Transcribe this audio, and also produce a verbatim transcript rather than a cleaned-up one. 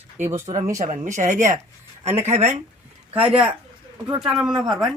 এই বস্তুটা মিশাবেন, মিশাই দিয়া আনে খাইবেন, খাই দিয়া একটু টানা মোনা পারবেন।